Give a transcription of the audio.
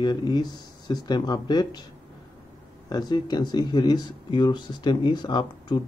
Here is system update. As you can see, here is your system is up to